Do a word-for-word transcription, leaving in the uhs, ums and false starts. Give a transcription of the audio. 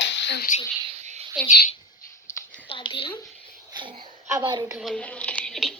নামছি, এই যে পা দিলাম, আবার উঠে পড়লাম। এটি।